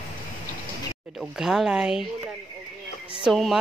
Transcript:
Og halay. So.